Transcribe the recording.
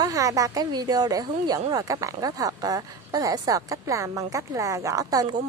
Hai ba cái video để hướng dẫn rồi, các bạn có thể search cách làm bằng cách là gõ tên của.